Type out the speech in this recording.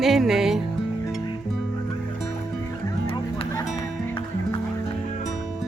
Nee, nee.